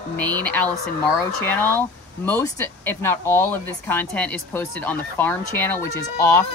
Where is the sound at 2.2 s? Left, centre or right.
Centre.